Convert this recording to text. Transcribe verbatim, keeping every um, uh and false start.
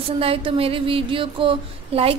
पसंद आई तो मेरे वीडियो को लाइक।